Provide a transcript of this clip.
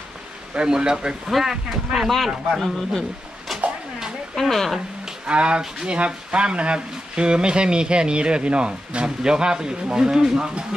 ไปหมดแล้วไป ข้างบ้าน ข้างบ้าน ข้างหน้า นี่ครับฟาร์มนะครับ คือไม่ใช่มีแค่นี้เด้อพี่น้องนะครับ เดี๋ยวพาไปอีกหมองนึงเนาะ